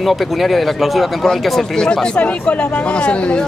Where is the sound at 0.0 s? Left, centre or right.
Centre.